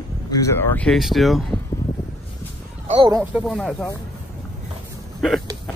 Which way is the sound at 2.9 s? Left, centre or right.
Right.